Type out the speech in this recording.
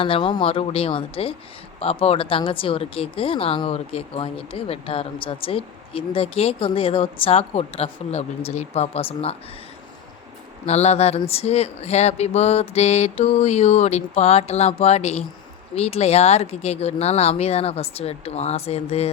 சாயந்தரமாக மறுபடியும் வந்துட்டு பாப்பாவோட தங்கச்சி ஒரு கேக்கு, நாங்கள் ஒரு கேக்கு வாங்கிட்டு வெட்ட ஆரம்பித்தாச்சு. இந்த கேக் வந்து ஏதோ சாக்கோ ட்ரஃபிள் அப்படின்னு சொல்லிட்டு பாப்பா சொன்னால். நல்லா தான் இருந்துச்சு. Happy birthday to you அப்படின்னு பாட்டெல்லாம் பாடி, வீட்டில் யாருக்கு கேக் வெட்டினாலும் அமி தானே ஃபஸ்ட்டு வெட்டுவான் சேர்ந்து.